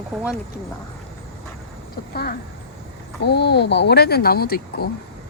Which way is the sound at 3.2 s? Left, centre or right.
Left.